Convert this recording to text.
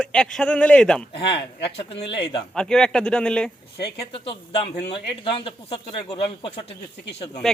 একসাথে নিলে এই দাম? হ্যাঁ, একসাথে নিলে এই দাম। আর কেউ একটা দুটা নিলে? সেই ক্ষেত্রে তো দাম ভিন্ন। এটি ধরেন যে 75-এর গরু আমি 65 দিচ্ছি কিসের জন্য?